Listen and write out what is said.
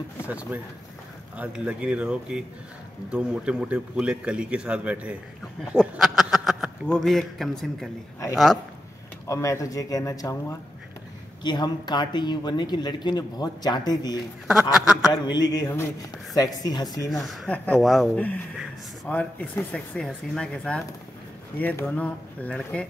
सच में आज लगी नहीं रहो कि दो मोटे मोटे फूल एक कली के साथ बैठे हैं। वो भी एक कमसिन कली। आप? और मैं तो ये कहना चाहूँगा कि हम कांटे यूं बने कि लड़कियों ने बहुत चांटे दिए, आखिरकार मिली गई हमें सेक्सी हसीना। वाह। और इसी सेक्सी हसीना के साथ ये दोनों लड़के।